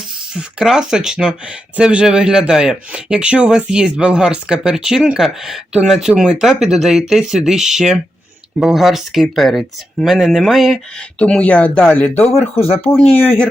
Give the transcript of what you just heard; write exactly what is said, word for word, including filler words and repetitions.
Красочно це вже виглядає. Якщо у вас є болгарська перчинка, то на цьому етапі додаєте сюди ще болгарський перець. У мене немає, тому я далі доверху заповнюю.